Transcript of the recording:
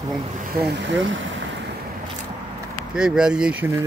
The one with the chrome trim. Okay, radiation in.